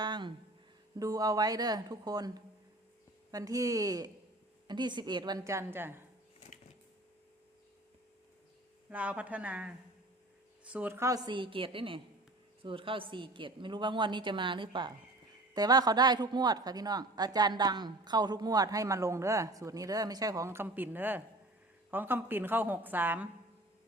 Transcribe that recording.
ง ดูเอาไว้เด้อทุกคน วันที่ 11วันจันทร์จ้ะ ลาวพัฒนา สูตรเข้า4 เกตนี่เนี่ย สูตรเข้า4 เกตไม่รู้ว่างวดนี้จะมาหรือเปล่า แต่ว่าเขาได้ทุกงวดค่ะพี่น้อง อาจารย์ดังเข้าทุกงวดให้มาลงเด้อสูตรนี้เด้อไม่ใช่ของคำปิ่นเด้อ ของคำปิ่นเข้า63